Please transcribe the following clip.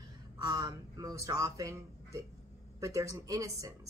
Most often, but there's an innocence.